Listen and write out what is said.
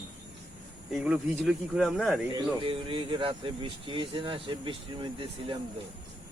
এইগুলো ভিজলো কি করে আপনার? এইগুলো এগুলি রাত্রে বৃষ্টি হয়েছে না, সে বৃষ্টির মধ্যে ছিলাম তো।